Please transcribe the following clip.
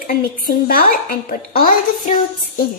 A mixing bowl and put all the fruits in.